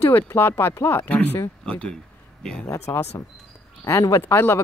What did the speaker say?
Do it plot by plot, don't you? I do, yeah. That's awesome. And what I love